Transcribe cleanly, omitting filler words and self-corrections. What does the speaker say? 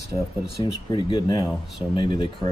Stuff, but it seems pretty good now, so maybe they corrected.